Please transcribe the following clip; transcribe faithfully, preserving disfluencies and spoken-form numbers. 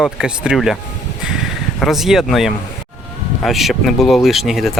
От кастрюля. Роз'єднуємо. А щоб не було лишніх деталей.